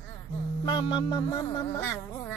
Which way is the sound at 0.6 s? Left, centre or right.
Centre.